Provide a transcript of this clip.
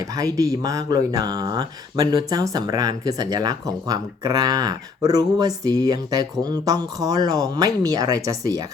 ไพ่ดีมากเลยนะ มนุษย์เจ้าสำราญคือสัญลักษณ์ของความกล้า รู้ว่าเสี่ยงแต่คงต้องขอลองไม่มีอะไรจะเสีย